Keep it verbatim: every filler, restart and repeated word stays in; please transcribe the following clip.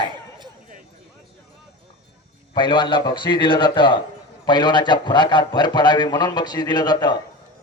पैलवानला बक्षीस दिलं जातं. पैलवानाच्या खुराकात भर पडावी म्हणून बक्षीस दिलं जातं.